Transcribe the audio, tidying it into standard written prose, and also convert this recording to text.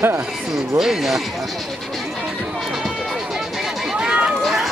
すごいな。